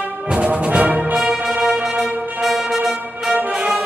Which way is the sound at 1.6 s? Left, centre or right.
Centre.